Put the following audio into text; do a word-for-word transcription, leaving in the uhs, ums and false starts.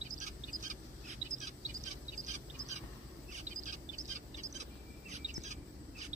(no speech)